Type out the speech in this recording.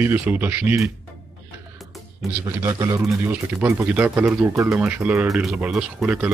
دي، څوک دا شنې دي، داسې پکې دا کلرونه دي. اوس پکې بل پکې دا کلر جوړ کړل، ماشاءالله ډېر زبردست ښکلی کلر.